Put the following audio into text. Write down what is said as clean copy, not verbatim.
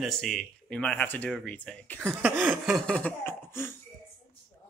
Tennessee. We might have to do a retake.